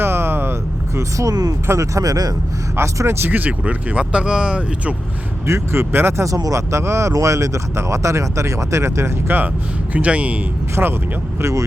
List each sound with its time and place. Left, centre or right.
0.0 s vehicle: right
0.9 s speech: right
1.6 s speech: right
2.7 s speech: right
3.2 s speech: right
5.5 s speech: right
6.2 s speech: right
9.9 s speech: centre
10.8 s speech: right
11.3 s speech: right